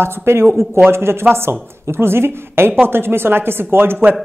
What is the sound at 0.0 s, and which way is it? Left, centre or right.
Speech, right.